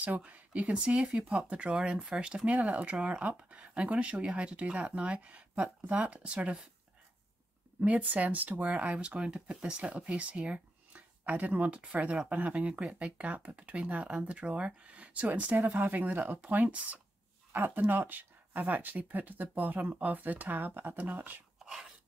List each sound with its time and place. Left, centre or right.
0.0 s speech: right
1.0 s speech: centre
1.5 s speech: right
7.8 s speech: right